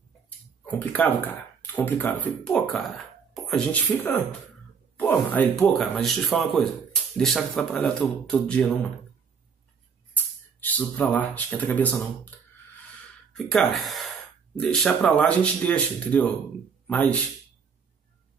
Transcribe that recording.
Complicado, cara. Complicado. Eu falei, pô, cara, pô, a gente fica. Pô, mano. Aí, pô, cara, mas deixa eu te falar uma coisa. Deixa atrapalhar teu dia não, mano. Deixa isso pra lá, esquenta a cabeça não. Falei, cara, deixar pra lá a gente deixa, entendeu? Mas.